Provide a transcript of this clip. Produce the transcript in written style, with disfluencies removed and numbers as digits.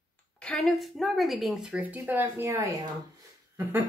Kind of not really being thrifty, but I am.